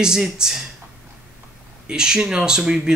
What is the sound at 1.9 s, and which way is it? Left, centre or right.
Speech, centre.